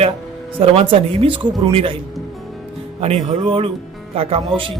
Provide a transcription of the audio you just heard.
सर्वांचा नेहमीच खूप ऋणी राहील. आणि हळूहळू काका मावशी.